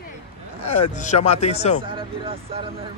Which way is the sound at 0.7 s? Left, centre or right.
Centre.